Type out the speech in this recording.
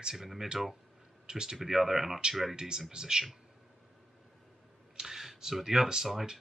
In the middle, twisted with the other, and our two LEDs in position. So with the other side,